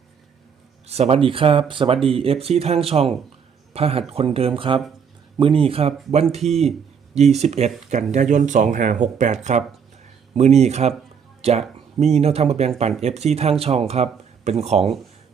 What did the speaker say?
สวัสดีครับ สวัสดี FC ทางช่องพหัสคนเดิมครับ มื้อนี้ครับวันที่ 21 กันยายน 2568 ครับ มื้อนี้ครับจะมีแนวทางมาแบ่งปัน FC ทางช่องครับ เป็นของ